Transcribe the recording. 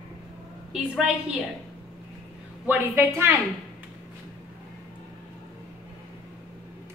It's right here. What is the time?